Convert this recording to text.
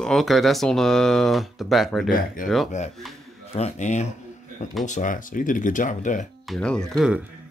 Okay, that's on the back right there. Back, yeah, yep. Back. Front and front both sides. So you did a good job with that. Yeah, that looks good.